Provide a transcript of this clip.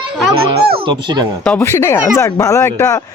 তপসিডাঙ্গা। তপসিডাঙ্গা, যাক ভালো একটা।